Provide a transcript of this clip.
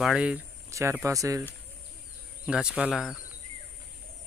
বাড়ির চারপাশের গাছপালা।